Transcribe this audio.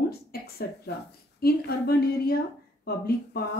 etc. In urban area, public parks.